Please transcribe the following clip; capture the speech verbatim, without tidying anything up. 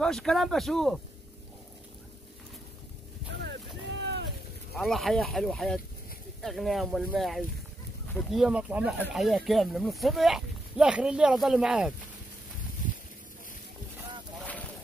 مش كلام بشوف. الله حياة حلوة، حياة الأغنام والماعز. بدي يوم اطلع معهم حياة كاملة من الصبح لآخر الليل أضل معاك.